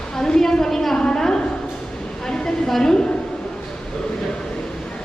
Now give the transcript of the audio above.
அருமையாக சொன்னீங்க அஹானா. அடுத்தது வருண்.